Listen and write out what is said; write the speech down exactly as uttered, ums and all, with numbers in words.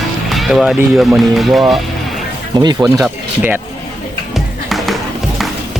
แต่ว่าดีอยู่มื้อนี้บ่ บ่มีฝนครับ แดด